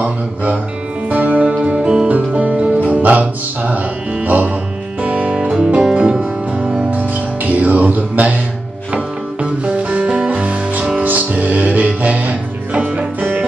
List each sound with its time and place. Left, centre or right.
1.1 s music: right
1.8 s music: right
2.0 s music: right
5.0 s music: right
5.3 s music: right
8.9 s music: right
11.0 s music: right